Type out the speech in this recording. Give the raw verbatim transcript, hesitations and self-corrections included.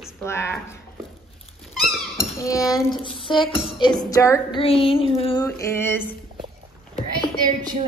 It's black. And six is dark green, who is right there chewing.